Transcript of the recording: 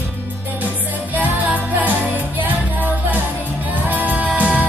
Dengan segala perit yang kau berikan.